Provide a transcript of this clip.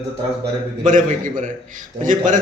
त्रास बऱ्यापैकी बऱ्यापैकी बरं आहे. म्हणजे बऱ्याच.